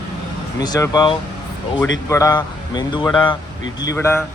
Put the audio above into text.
मिसळपाव, उडीद वडा, मेंदूवडा, इडली वडा.